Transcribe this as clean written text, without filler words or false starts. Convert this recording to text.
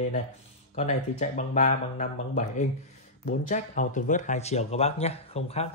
Này. Con này thì chạy bằng 3, bằng 5, bằng 7 inch, 4 jack auto hai chiều các bác nhé, không khác.